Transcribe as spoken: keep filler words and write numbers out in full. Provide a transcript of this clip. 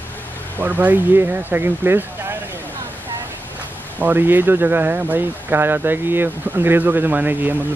और भाई ये है सेकंड प्लेस। और ये जो जगह है भाई, कहा जाता है कि ये अंग्रेज़ों के ज़माने की है, मतलब।